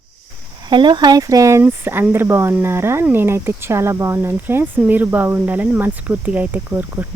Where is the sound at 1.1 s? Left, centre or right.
Right.